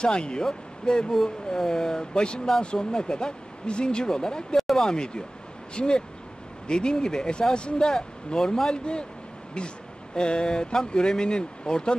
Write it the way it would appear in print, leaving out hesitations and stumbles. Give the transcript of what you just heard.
yiyor ve bu başından sonuna kadar bir zincir olarak devam ediyor. Şimdi dediğim gibi esasında normalde biz tam üremenin orta